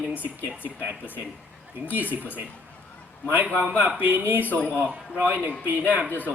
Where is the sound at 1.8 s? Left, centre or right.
Right.